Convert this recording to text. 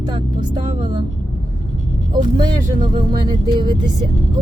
Так поставила. Обмежено ви в мене дивитеся.